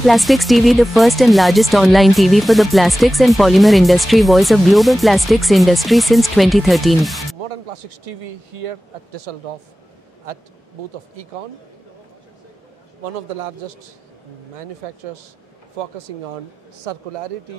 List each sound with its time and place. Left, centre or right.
0.0 s speech: centre
7.4 s speech: right
13.0 s a man's voice: right
14.8 s a man's voice: right